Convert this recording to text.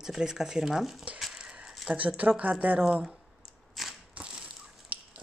Cypryjska firma. Także Trocadero.